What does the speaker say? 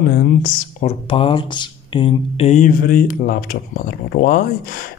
Or parts in every laptop motherboard. Why?